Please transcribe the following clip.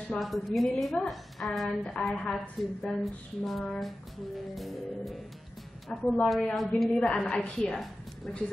Benchmark with Unilever, and I had to benchmark with Apple, L'Oreal, Unilever, and IKEA, which is